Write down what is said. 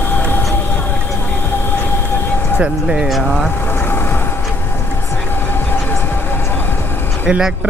चल यार। इलेक्ट्रिक।